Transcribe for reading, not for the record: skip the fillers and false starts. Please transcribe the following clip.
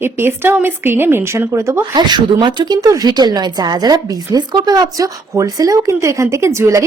এই পেজটাও আমি স্ক্রিনে মেনশন করে দেবো। আর শুধুমাত্র কিন্তু রিটেল নয়, যারা যারা বিজনেস করবে ভাবছো, হোলসেলেও কিন্তু এখান থেকে জুয়েলারি।